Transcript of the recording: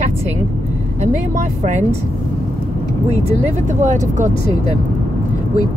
Chatting, and me and my friend, we delivered the word of God to them. We